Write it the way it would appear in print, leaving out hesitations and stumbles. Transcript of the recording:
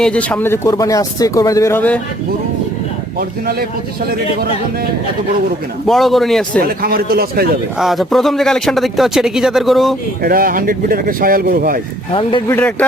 এই যে সামনে যে কোরবানি আসছে, কোরবানিতে বের হবে। গরু অরিজিনালে 25 সালে রেডি করার জন্য এত বড় গরু কেনা। বড় গরু নিয়ে আসছেন। তাহলে খামারি তো লস খাই যাবে। আচ্ছা, প্রথম যে কালেকশনটা দেখতে পাচ্ছি এটা কি জাতের গরু? এটা 100 বিটের একটা সায়াল গরু ভাই। 100 বিটের একটা।